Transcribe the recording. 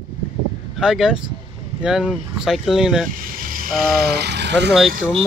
Hi guys, ഞാൻ സൈക്കിളിൽ വരുന്ന വഴിക്ക് ഒന്ന്.